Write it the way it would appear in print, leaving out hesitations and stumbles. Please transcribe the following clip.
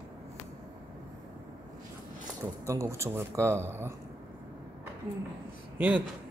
또 어떤 거 붙여볼까? 얘는.